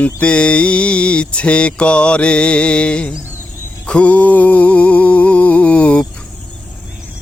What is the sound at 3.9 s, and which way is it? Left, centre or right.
Music, left.